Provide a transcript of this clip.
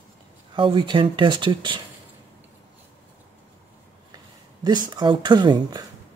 How we can test it? This outer ring